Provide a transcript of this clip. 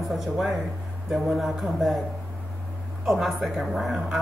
In such a way that when I come back on my second round, I